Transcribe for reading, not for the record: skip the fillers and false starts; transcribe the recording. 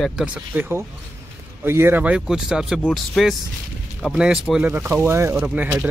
Check कर सकते हो। और ये रहा भाई कुछ हिसाब से बूट स्पेस, अपने स्पॉइलर रखा हुआ है और अपने हेड।